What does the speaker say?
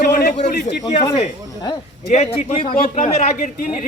অনেকগুলি চিঠি আছে, যে চিঠি প্রোগ্রামের আগের দিন।